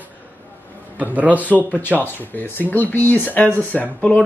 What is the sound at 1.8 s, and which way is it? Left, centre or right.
Speech, left.